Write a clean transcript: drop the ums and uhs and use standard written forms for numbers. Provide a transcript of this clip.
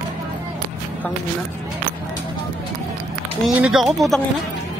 Tangina. Nanginginig ako, putang ina.